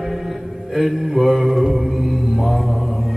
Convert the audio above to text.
In were.